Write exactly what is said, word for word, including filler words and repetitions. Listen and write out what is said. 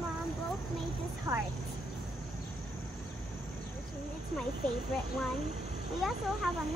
Mom both made this heart. It's my favorite one. We also have another.